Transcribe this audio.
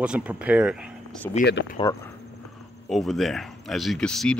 Wasn't prepared, so we had to park over there. As you can see,